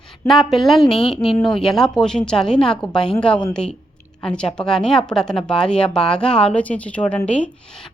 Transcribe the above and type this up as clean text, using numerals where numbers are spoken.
నా పిల్లల్ని నిన్ను ఎలా పోషించాలి, నాకు భయంగా ఉంది అని చెప్పగానే అప్పుడు అతని భార్య, బాగా ఆలోచించి చూడండి.